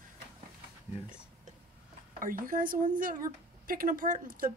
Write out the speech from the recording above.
Yes. Are you guys the ones that were picking apart the